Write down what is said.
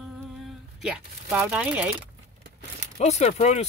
Yeah, $5.98. Most of their produce